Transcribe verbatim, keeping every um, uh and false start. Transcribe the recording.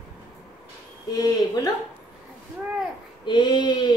ए बोलो, ए।